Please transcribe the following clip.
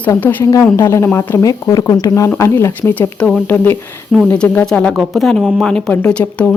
సంతోషంగా ఉండాలని మాత్రమే కోరుకుంటున్నాను అని లక్ష్మి చెప్తూ ఉంటుంది. నువ్వు నిజంగా చాలా గొప్పదానవమ్మ అని పండు చెప్తూ.